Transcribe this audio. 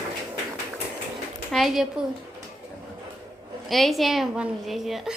Hi చెప్పు. లేచి ఏమేమి పనులు చేసా?